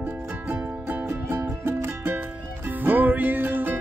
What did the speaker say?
For you.